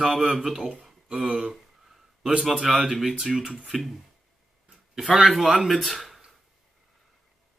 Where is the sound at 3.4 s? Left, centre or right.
Right.